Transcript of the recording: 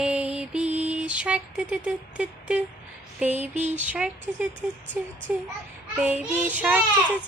Baby shark do do do do do. Baby shark do do do do do. Baby shark do do.